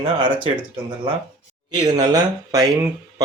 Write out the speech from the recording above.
அரைச்சி எடுத்துகிட்டு வந்துடலாம். இது நல்லா ஃபைன்.